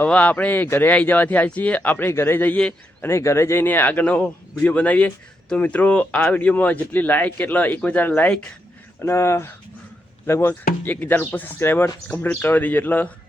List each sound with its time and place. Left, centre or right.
0.0 s speech: centre
3.0 s speech: left
9.0 s speech: left
10.8 s speech: left